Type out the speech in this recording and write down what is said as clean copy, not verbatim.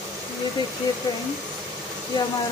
ये देखिए फ्रेंड्स, ये हमारा।